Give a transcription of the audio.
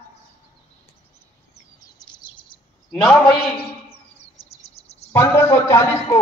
9 मई 1540 को।